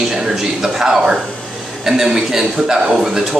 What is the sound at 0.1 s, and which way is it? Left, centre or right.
Speech, centre.